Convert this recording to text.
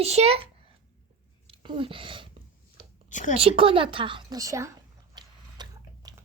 Dışı Çikolata. Çikolata dışı.